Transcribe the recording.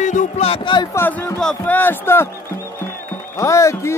O placar e fazendo a festa. A equipe.